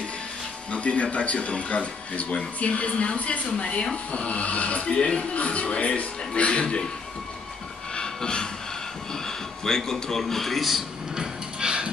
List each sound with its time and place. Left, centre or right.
0.7 s speech: left
4.8 s speech: left
7.9 s train: left
9.7 s speech: centre
10.2 s speech: centre
11.1 s music: right